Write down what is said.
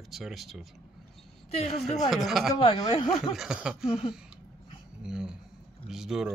Растет. Ты разговаривай, разговаривай. Ну, здорово.